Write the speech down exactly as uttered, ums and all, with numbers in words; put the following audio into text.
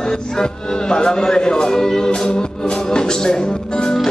Palabra de Jehová. Usted.